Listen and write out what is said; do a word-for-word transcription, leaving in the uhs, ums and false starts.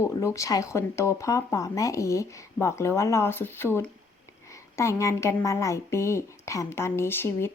ลูกชายคนโตพ่อป๋อแม่เอ๋ บอกเลยว่าหล่อสุดๆ แต่งงานกันมาหลายปี แถมตอนนี้ชีวิต